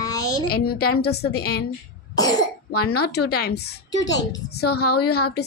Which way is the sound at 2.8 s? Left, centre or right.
Left.